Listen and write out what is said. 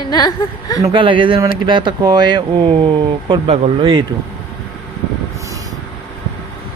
এনেকুৱা লাগে যেন মানে কিবা এটা কয়। অ' ক'ত বা গ'ল এইটো।